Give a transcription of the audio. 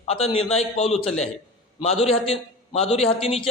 आता निर्णायक पाऊल उचलले आहे. माधुरी हत्तीनीच्या.